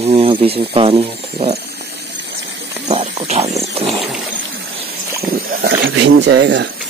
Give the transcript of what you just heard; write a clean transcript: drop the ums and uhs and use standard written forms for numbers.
यहाँ बीच में पानी है, थोड़ा बाहर को उठा लेते हैं, भीग जाएगा।